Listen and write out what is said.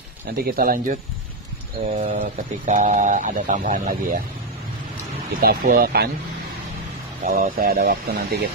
Nanti kita lanjut ketika ada tambahan lagi ya. Kita fullkan. Kalau saya ada waktu nanti kita.